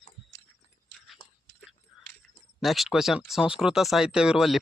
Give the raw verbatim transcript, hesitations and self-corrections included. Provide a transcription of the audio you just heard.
Next question, Sanskrit ಸಾಹಿತ್ಯವಿರುವ ಲಿಪಿ.